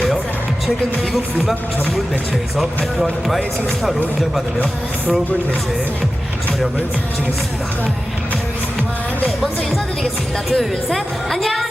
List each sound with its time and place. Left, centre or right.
2.6 s speech: centre
10.5 s a woman's voice: centre